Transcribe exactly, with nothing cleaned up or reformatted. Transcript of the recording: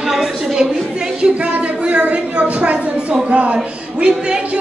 House today. We thank you, God, that we are in your presence, oh God. We thank you.